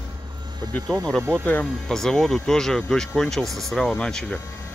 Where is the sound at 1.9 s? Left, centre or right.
Centre.